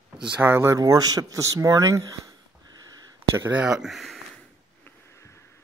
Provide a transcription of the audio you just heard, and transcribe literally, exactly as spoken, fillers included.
This is how I led worship this morning. Check it out.